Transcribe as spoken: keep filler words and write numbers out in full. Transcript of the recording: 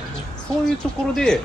そういうところで。